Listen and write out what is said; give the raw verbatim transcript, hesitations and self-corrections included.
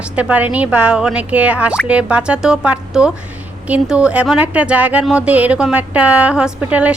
আসতে পারেনি বা অনেকে আসলে বাঁচাতেও পারতো, কিন্তু এমন একটা জায়গার মধ্যে এরকম একটা হসপিটালের।